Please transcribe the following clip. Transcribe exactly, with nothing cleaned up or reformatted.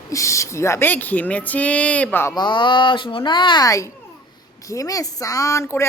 ইস, কীভাবে ঘেমেছে বাবা সোনাই, ঘেমে স্নান করে।